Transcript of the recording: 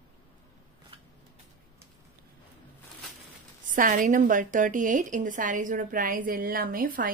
Saree number 38. இந்த சாரீஸோட price எல்லாமே 5.